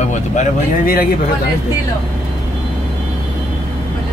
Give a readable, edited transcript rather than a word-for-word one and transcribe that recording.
Pues tu padre podría vivir aquí perfectamente. Estilo.